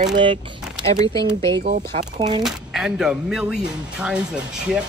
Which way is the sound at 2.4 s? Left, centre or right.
Centre.